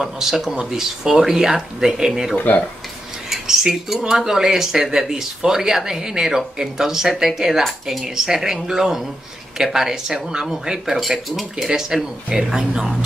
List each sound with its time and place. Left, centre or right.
0.0 s speech: centre
2.3 s speech: left
3.3 s speech: centre
11.0 s speech: centre